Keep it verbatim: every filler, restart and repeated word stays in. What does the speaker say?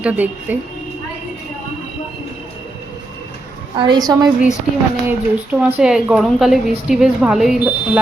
এটা দেখতে। আর এই সময় বৃষ্টি, মানে জ্যৈষ্ঠ মাসে গরমকালে বৃষ্টি বেশ ভালোই।